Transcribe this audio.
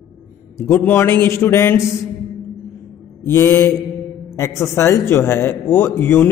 Good morning students. ये exercise जो है वो यूनिट।